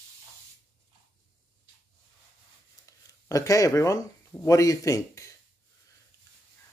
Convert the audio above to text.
Okay, everyone, what do you think?